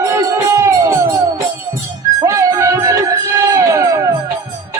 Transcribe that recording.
Krishna, Hare Krishna.